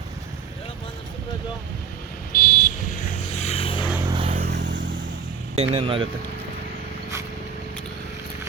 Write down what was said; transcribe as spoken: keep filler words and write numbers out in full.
ಇನ್ನೇನಾಗುತ್ತೆ?